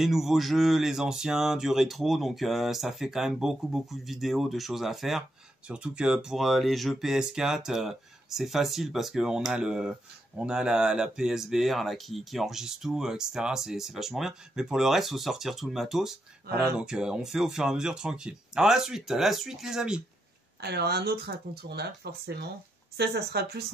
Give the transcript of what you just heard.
Les nouveaux jeux, les anciens, du rétro, donc ça fait quand même beaucoup, beaucoup de vidéos, de choses à faire. Surtout que pour les jeux PS4, c'est facile parce qu'on a la PSVR là, qui enregistre tout, etc. C'est vachement bien. Mais pour le reste, faut sortir tout le matos. Voilà, donc on fait au fur et à mesure tranquille. Alors la suite les amis. Alors un autre incontournable, forcément. Ça sera plus